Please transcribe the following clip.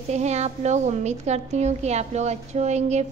कैसे हैं आप लोग? उम्मीद करती हूँ कि आप लोग अच्छे होंगे।